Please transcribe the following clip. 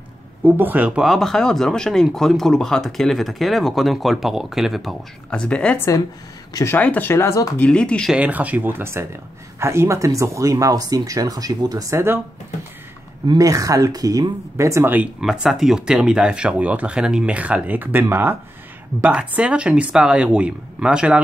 הוא בוחר פה ארבע חיות, זה לא משנה אם קודם כל הוא בחר את הכלב ואת הכלב, או קודם כל כלב ופרעוש. אז בעצם, כששאלתי את השאלה הזאת, גיליתי שאין חשיבות לסדר. האם אתם זוכרים מה עושים כשאין חשיבות לסדר? מחלקים, בעצם הרי מצאתי יותר מדי אפשרויות, לכן אני מחלק, במה? בעצרת של מספר האירועים. מה השאלה?